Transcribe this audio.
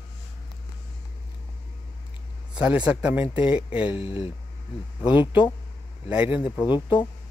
Sale exactamente el producto, el aire de producto.